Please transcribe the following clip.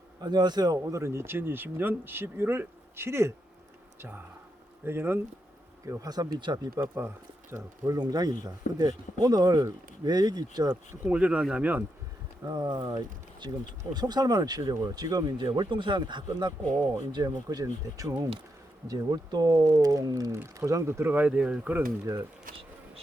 안녕하세요. 오늘은 2020년 11월 7일. 자, 여기는 그 화산비차 비빠빠 자, 벌농장입니다. 근데 오늘 왜 여기 뚜껑을 열어놨냐면, 지금 속살만을 치려고요. 지금 이제 월동 사양 다 끝났고, 이제 뭐 그제 대충 이제 월동 포장도 들어가야 될 그런 이제.